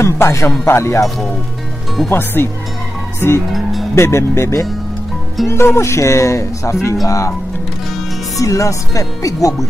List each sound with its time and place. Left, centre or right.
0.0 s speech: left
2.0 s speech: left
3.9 s speech: left
8.4 s speech: left